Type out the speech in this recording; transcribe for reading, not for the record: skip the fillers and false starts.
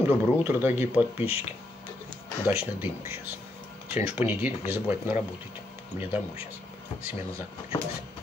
Доброе утро, дорогие подписчики. Удачная дынька сейчас. Сегодня же понедельник, не забывайте на работу идти. Мне домой сейчас. Смена закончилась.